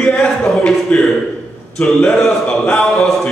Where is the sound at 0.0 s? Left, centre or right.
Centre.